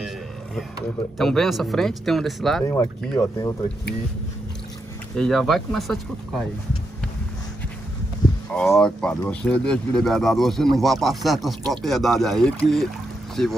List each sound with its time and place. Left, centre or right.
1.1 s speech: centre
2.6 s speech: centre
5.1 s speech: centre
8.2 s a sound: centre
8.5 s speech: centre